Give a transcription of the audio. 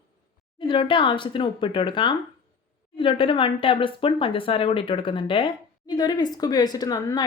ഇതിലോട്ട് ആവശ്യത്തിന് ഉപ്പിട്ട് കൊടുക്കാം. ഇതിലോട്ടൊരു 1 ടേബിൾ സ്പൂൺ പഞ്ചസാര കൂടി ഇട്ട് കൊടുക്കുന്നുണ്ട്. ഇതൊരു വിസ്ക് ഉപയോഗിച്ചിട്ട് നന്നായിട്ട്